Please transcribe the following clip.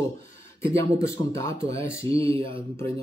che diamo per scontato, sì, prende.